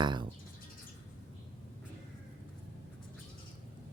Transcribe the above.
า